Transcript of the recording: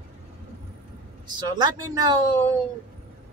So let me know.